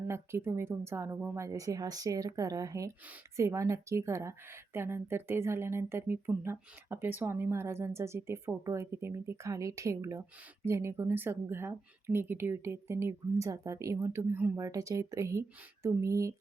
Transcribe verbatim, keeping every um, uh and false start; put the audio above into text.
नक्की तुम्ही तुमचा अनुभव माझ्याशी हा शेअर करा, हे सेवा नक्की करा. त्यानंतर ते झाल्यानंतर मी पुन्हा आपले स्वामी महाराजांचा जिथे फोटो आहे तिथे मी ते खाली ठेवलं, जेणेकरून सगळ्या निगेटिव्हिटी ते निघून जातात. इव्हन तुम्ही हुंबरट्याच्या इथेही तुम्ही.